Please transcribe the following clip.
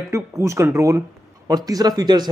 Cruise control और तीसरा features.